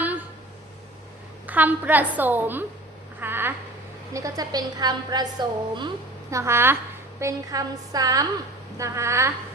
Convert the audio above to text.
คำประสมนะคะ นี่ก็จะเป็นคำประสมนะคะ เป็นคำซ้ำนะคะ